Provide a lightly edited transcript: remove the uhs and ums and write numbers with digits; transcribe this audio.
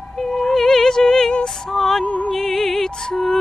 偉人さんに。